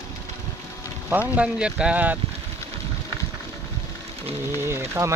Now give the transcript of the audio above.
ของบรรยากาศ นี่เข้ามา